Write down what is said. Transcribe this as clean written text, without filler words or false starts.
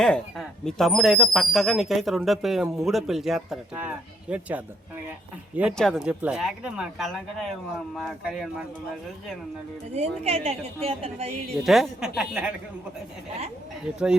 మీ తమ్ముడు అయితే పక్కగా నీకైతే రెండో పెళ్లి మూడో పెళ్లి చేస్తాడట. ఏడు చేద్దాం, ఏడు చేద్దాం చెప్పలే. లేకపోతే మా కళ్ళం కూడా మా కళ్యాణ మండపం. ఏటే? ఎట్లా?